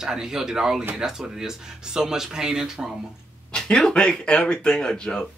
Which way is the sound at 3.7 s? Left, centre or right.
Centre.